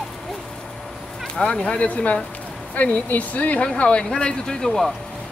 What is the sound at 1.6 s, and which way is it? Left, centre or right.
Speech, left.